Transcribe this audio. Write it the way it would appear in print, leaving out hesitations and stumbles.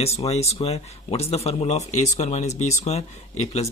Y square. What is the formula of a square minus b square? A plus